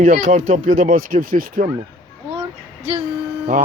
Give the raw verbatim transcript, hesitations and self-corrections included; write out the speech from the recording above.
Ya Kartopya'da başka bir şey istiyor musun? Olur. Cız.